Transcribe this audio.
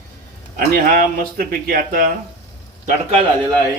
आणि हा मस्तपैकी आता तडका झालेला आहे.